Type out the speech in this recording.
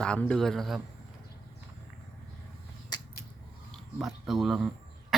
3 เดือนนะครับ បាត់ទៅឡើង។